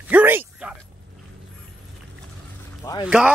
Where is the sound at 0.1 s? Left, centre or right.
Centre.